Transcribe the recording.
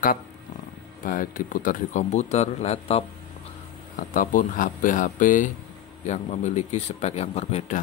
Baik diputar di komputer, laptop, ataupun HP-HP yang memiliki spek yang berbeda.